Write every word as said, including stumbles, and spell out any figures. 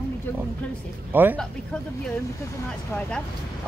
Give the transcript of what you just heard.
We do all inclusive. Oh, yeah? But because of you and because of Night Strider,